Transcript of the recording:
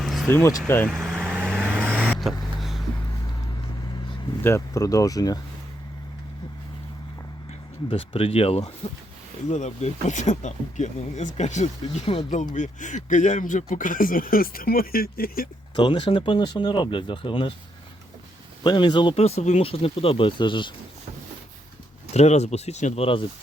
Стоїмо, чекаємо. Так. Йде продовження безпреділу. Зараз, блядь, пацанам кину, вони скажуть, ти Діма долбоєб. Я їм вже показував з тобою. Та вони ще не певно, що вони роблять, бляха. Вони ж. Певно, він залупився, бо йому щось не подобається. Ж. Три рази посвідчення, два рази.